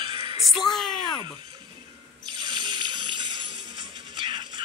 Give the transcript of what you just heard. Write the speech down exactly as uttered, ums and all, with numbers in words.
Slam!